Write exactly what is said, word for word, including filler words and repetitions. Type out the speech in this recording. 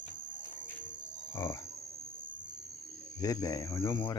Ó. Vê bem, onde eu moro.